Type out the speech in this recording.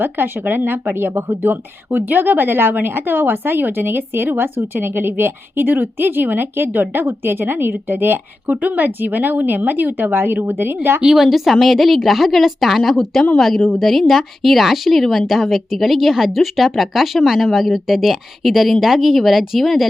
ಅವಕಾಶಗಳನ್ನು ಪಡೆಯಬಹುದು. ಉದ್ಯೋಗ ಬದಲಾವಣೆ ಅಥವಾ ಹೊಸ ಯೋಜನೆಗೆ ಸೇರುವ ಸೂಚನೆಗಳಿವೆ. ಇದು ವೃತ್ತಿ ಜೀವನಕ್ಕೆ ದೊಡ್ಡ ಉತ್ತೇಜನ ನೀಡುತ್ತದೆ. ಕುಟುಂಬ ಜೀವನವು ನೆಮ್ಮದಿಯುತವಾಗಿರುವುದರಿಂದ ಈ ಒಂದು ಸಮಯದಲ್ಲಿ ಗ್ರಹಗಳ ಸ್ಥಾನ ಉತ್ತಮವಾಗಿರುವುದರಿಂದ ಈ ರಾಶಿಯಲ್ಲಿರುವಂತಹ ವ್ಯಕ್ತಿಗಳಿಗೆ ಅದೃಷ್ಟ ಪ್ರಕಾಶಮಾನವಾಗಿರುತ್ತದೆ. ಇದರಿಂದಾಗಿ ಇವರ ಜೀವನದಲ್ಲಿ.